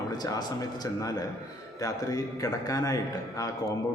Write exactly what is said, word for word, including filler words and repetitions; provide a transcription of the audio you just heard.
അവിടെ ആ സമയത്ത് ചെന്നാൽ രാത്രി കിടക്കാനായിട്ട് ആ കോമ്പൗണ്ട്.